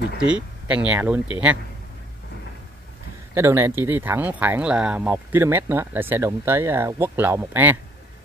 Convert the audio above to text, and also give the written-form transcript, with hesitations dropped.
Vị trí căn nhà luôn anh chị ha. Cái đường này anh chị đi thẳng khoảng là 1 km nữa là sẽ đụng tới quốc lộ 1A.